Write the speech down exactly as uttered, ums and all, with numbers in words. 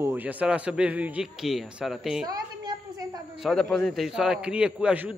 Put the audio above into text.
Hoje, a senhora sobrevive de quê? A senhora tem... Só da minha aposentadoria. Só da aposentadoria. A senhora cria, ajuda.